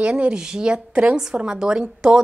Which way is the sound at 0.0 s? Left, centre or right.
Right.